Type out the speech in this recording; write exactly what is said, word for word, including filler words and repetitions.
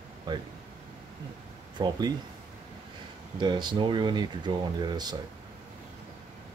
like properly, there's no real need to draw on the other side.